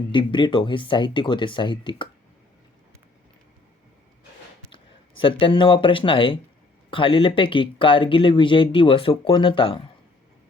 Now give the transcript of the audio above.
डिब्रिटो हे साहित्यिक होते, साहित्यिक. 97वा प्रश्न आहे, खालीलपैकी कारगिल विजय दिवस कोणता?